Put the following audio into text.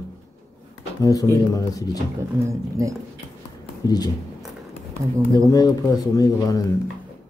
마이너스 오메가 마이너스 1이지. 네. 1이지. 근데 오메가 플러스 오메가 바는.